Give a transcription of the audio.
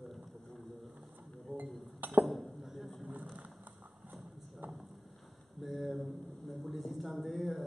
Pour prendre le rôle de la bienvenue. Mais pour les Islandais,